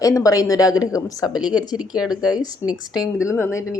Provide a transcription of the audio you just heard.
എന്ന് പറയുന്നൊരാഗ്രഹം സബലീകരിച്ചിരിക്കുകയാണ് guys. Next time ഇതിൽ നന്നായിട്ട്.